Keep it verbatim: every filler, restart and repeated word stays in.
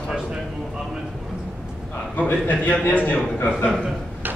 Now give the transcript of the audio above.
Хэштегу. А, ну это я, я сделал как раз, да.